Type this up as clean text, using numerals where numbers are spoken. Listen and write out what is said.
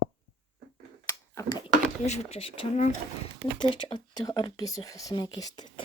Okej, już wyczyszczone. No to jeszcze od tych orbisów są jakieś.